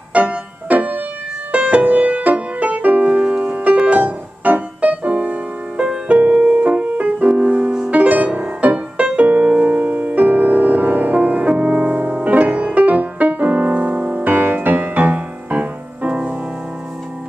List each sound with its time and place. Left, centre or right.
0.1 s music: right
14.2 s music: right